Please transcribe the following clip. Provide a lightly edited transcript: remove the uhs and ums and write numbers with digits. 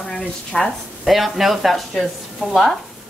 Around his chest. I don't know if that's just fluff.